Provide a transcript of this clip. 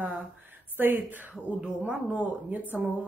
Стоит у дома, но нет самого.